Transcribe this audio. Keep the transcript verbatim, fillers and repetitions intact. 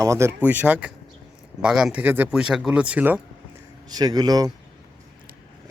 আমাদের পুঁইশাক বাগান থেকে যে পুঁইশাকগুলো ছিল সেগুলো।